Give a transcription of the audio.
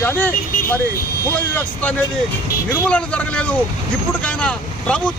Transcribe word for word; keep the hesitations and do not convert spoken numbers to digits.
కానీ మరి కుల వివక్షత అనేది నిర్మూలన జరగలేదు. ఇప్పటికైనా ప్రభుత్వం.